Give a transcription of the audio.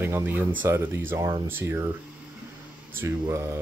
On the inside of these arms here to